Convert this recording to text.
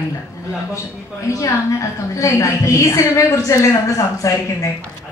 എനിക്ക് അങ്ങനെ അത് comment ചെയ്യാൻ അല്ല, ഈ താല്പര്യമില്ല. സിനിമയെ കുറിച്ചല്ലേ നമ്മൾ സംസാരിക്കുന്നേ?